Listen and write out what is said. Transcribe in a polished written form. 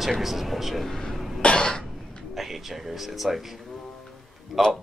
Checkers is bullshit. I hate checkers. It's like, oh.